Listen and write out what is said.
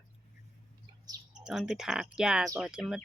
ตอนไปถากหญ้าก็จะมา